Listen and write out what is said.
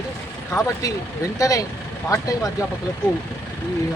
కాబట్టి వెంటనే part time అధ్యాపకులకు ఈ